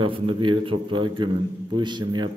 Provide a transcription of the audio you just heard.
Etrafında bir yere toprağa gömün. Bu işlemi